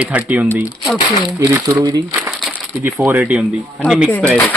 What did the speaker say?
30 ఉంది. ఇది చూడు, ఇది 480 ఉంది. అన్ని మిక్స్ ప్రైస్.